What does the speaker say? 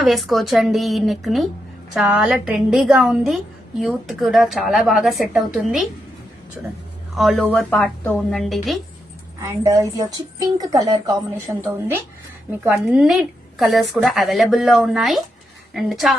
వేసుకోవచ్చండి ఈ నెక్ ని. చాలా ట్రెండీగా ఉంది, యూత్ కూడా చాలా బాగా సెట్ అవుతుంది. చూడండి, all over part తో ఉందండి ఇది. అండ్ ఇది వచ్చి pink colour combination తో ఉంది. మీకు అన్ని కలర్స్ కూడా అవైలబుల్ లో ఉన్నాయి. అండ్.